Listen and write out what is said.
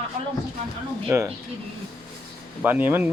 เอาลงซะก่อน เอาลง เออ ดีๆ บัดนี้มัน